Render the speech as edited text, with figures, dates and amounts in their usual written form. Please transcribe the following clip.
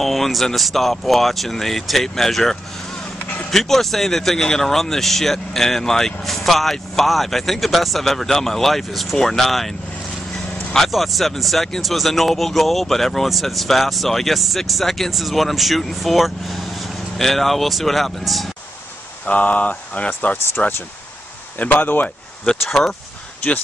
Phones and the stopwatch and the tape measure. People are saying they think I'm going to run this shit in like 5.5. I think the best I've ever done in my life is 4.9. I thought 7 seconds was a noble goal, but everyone said it's fast, so I guess 6 seconds is what I'm shooting for, and we'll see what happens. I'm going to start stretching. And by the way, the turf just